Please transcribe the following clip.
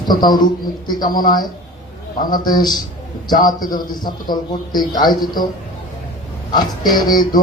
সুস্থতা ও রোগ মুক্তি কামনায় বাংলাদেশ জাতীয়তাবাদী ছাত্রদল কর্তৃক আয়োজিত আজকের এই।